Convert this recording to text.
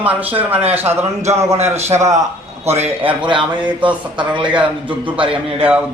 মানুষের মানে সাধারণ জনগণের সেবা করে। এরপরে আমি তো তার লেগে যতদূর পারি আমি এটা।